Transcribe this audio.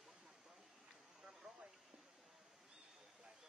500។